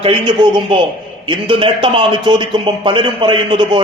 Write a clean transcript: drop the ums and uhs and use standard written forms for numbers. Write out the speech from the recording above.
കഴിഞ്ഞു പോകുമ്പോ എന്ത് നേട്ടമാന്ന് ചോദിക്കുമ്പം പലരും പറയുന്നത് പോലെ.